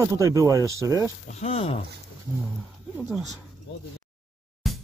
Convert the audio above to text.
Tutaj była jeszcze, wiesz? Aha. No teraz.